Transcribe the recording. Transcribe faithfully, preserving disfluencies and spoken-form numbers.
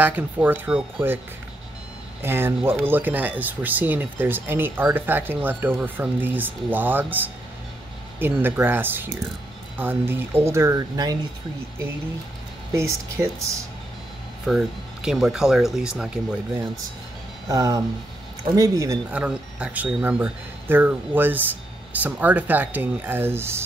Back and forth real quick, and what we're looking at is we're seeing if there's any artifacting left over from these logs in the grass here. On the older ninety-three eighty based kits, for Game Boy Color at least, not Game Boy Advance, um, or maybe even, I don't actually remember, there was some artifacting as